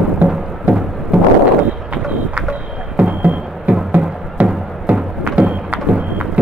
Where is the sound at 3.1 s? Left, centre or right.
Right.